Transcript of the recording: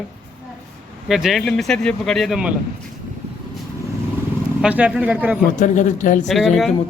ఇక జాయింట్లు మిస్ అయితే చెప్పు, కట్ చేద్దాం మళ్ళీ. ఫస్ట్ అటు కడకరా. మొత్తానికి అయితే టైల్స్ జాయింట్లు.